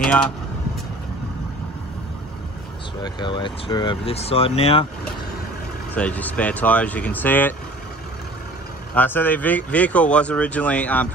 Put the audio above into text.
Here. Let's work our way through over this side now. So just spare tires, you can see it. So the vehicle was originally